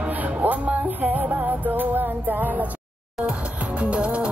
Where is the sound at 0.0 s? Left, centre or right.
Right.